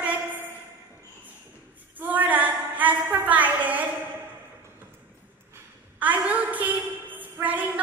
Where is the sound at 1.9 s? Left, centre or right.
Right.